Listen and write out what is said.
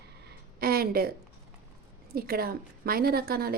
And ఇక్కడ minor అర్కానాలో.